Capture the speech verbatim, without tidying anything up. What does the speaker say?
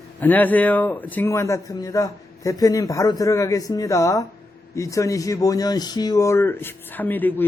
안녕하세요. 진구한 닥터입니다. 대표님 바로 들어가겠습니다. 이천이십오 년 시월 십삼 일이고요.